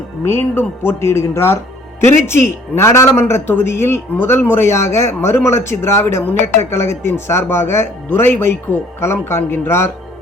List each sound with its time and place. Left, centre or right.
0.3 s speech: left